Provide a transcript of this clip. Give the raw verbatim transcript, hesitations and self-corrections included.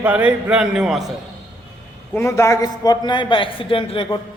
একেবারেই brand new আছে, কোনো দাগ স্পট নাই বা অ্যাক্সিডেন্ট রেকর্ড।